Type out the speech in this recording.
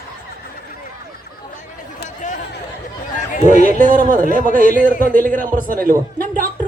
ಇವ ಎಲ್ಲಿದಾರ ಮದಲೇ ಮಗ, ಎಲ್ಲಿ ಇರ್ತಾವ ಎಲ್ಲಿಗಾರ ಅಂಬರ್ಸ್ತಾನೆ ಇಲ್ವ? ನಮ್ ಡಾಕ್ಟರ್.